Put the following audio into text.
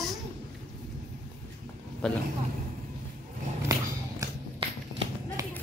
Pala.